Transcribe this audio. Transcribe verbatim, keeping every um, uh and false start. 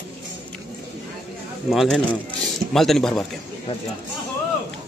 माल है ना, माल तनी भर भर के।